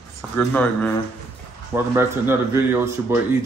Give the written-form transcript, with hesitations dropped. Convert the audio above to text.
It's a good night, man. Welcome back to another video. It's your boy